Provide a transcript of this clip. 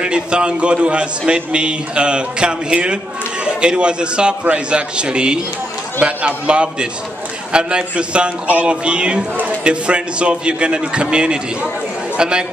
Really thank God who has made me come here. It was a surprise actually, but I've loved it. I'd like to thank all of you, the friends of Ugandan community. I'd like